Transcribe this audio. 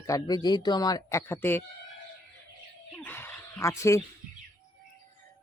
কাটবে, যেহেতু আমার এক হাতে আছে।